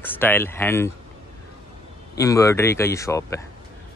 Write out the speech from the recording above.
Textile hand embroidery का ये shop है।